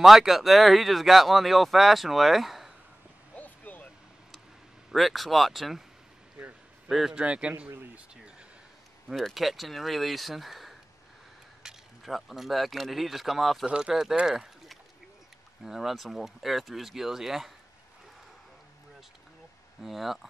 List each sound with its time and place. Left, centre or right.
0.0 s speech: centre
3.3 s a sound: left
4.9 s speech: centre
6.9 s speech: centre
7.2 s speech: centre
9.0 s speech: centre
13.7 s speech: centre
14.1 s a sound: centre
15.6 s speech: centre
19.8 s speech: centre